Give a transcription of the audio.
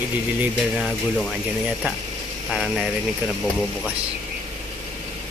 I-deliver na gulong. Andyan na yata. Parang narinig ko na bumubukas.